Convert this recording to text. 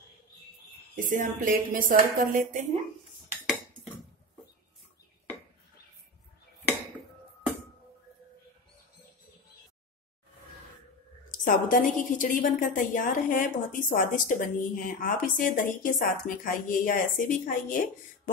इसे हम प्लेट में सर्व कर लेते हैं। साबूदाने की खिचड़ी बनकर तैयार है। बहुत ही स्वादिष्ट बनी है। आप इसे दही के साथ में खाइए या ऐसे भी खाइए।